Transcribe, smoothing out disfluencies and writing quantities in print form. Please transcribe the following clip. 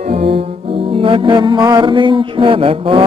Nekem már nincsenek.